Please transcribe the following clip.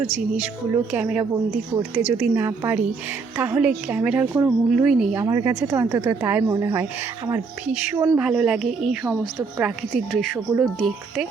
জিনিসগুলো ক্যামেরাবন্দি করতে যদি না পারি, তাহলে ক্যামেরার কোনো মূল্যই নেই। আমার কাছে তো অন্তত তাই মনে হয়। আমার ভীষণ ভালো লাগে এই সমস্ত প্রাকৃতিক দৃশ্যগুলো দেখতে।